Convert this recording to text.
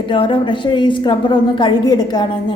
ഓരോ ബ്രഷ് ഈ സ്ക്രബ്ബർ ഒന്ന് കഴുകിയെടുക്കുകയാണ്.